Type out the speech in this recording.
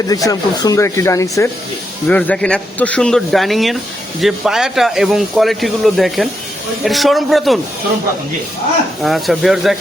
দেখছিলাম খুব সুন্দর একটি dining set. Viewers দেখেন এত সুন্দর ডাইনিং এর যে পায়াটা এবং কোয়ালিটিগুলো দেখেন, এটা শোরুম পুরাতন। শোরুম পুরাতন, জি। আচ্ছা ভিউয়ার্স দেখেন।